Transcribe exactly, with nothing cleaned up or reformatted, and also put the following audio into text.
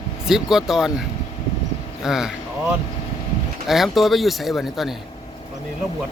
สิบกว่าตอน อ่า ตอน ไอ้หำตัวไปอยู่ไสบัดนี้ตอนนี้ ตอนนี้เราบวช